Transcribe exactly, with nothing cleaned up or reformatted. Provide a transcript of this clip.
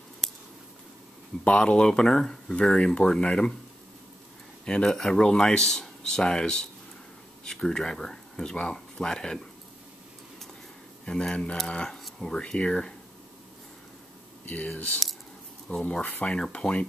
Bottle opener, very important item. And a, a real nice size screwdriver as well, flathead. And then uh, over here is a little more finer point.